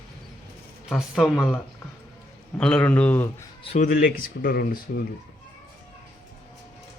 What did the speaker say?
వస్తావు మళ్ళా మళ్ళీ రెండు సూదులు ఎక్కించుకుంటావు, రెండు సూదులు.